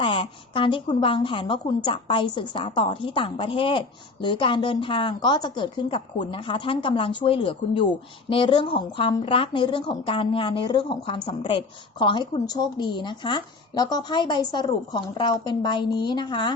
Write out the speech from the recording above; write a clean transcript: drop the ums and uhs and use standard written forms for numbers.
แต่การที่คุณวางแผนว่าคุณจะไปศึกษาต่อที่ต่างประเทศ หรือการเดินทางก็จะเกิดขึ้นกับคุณนะคะ ท่านกำลังช่วยเหลือคุณอยู่ ในเรื่องของความรักในเรื่องของการงานในเรื่องของความสำเร็จ ขอให้คุณโชคดีนะคะ แล้วก็ไพ่ใบสรุปของเราเป็นใบนี้นะคะ